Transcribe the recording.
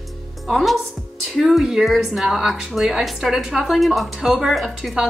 Almost 2 years now, actually. I started traveling in October of